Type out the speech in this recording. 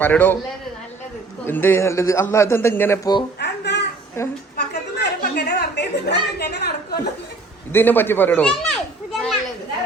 പറയടോ, എന്ത് നല്ലത്? അല്ല, ഇതെന്താ ഇങ്ങനെ ഇപ്പോ? ഇതിനെ പറ്റി പറയടോ.